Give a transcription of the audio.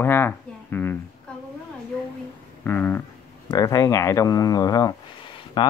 Ha. Dạ. Ừ. Con cũng rất là vui. Ừ. Để thấy ngại trong người phải không? Đó.